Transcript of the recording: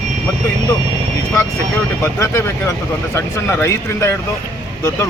ಮತ್ತು ಇಂದು ನಿಜವಾಗಿ ಸೆಕ್ಯೂರಿಟಿ, ಭದ್ರತೆ ಬೇಕಿರುವಂಥದ್ದು ಅಂದರೆ ಸಣ್ಣ ಸಣ್ಣ ರೈತರಿಂದ ಹಿಡಿದು ದೊಡ್ಡ ದೊಡ್ಡ.